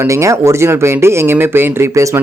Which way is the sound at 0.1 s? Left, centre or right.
Right.